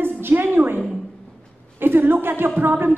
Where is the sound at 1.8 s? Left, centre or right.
Right.